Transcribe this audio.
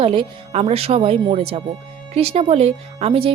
আমরা সবাই মরে যাব। কৃষ্ণা বলে, আমি যেই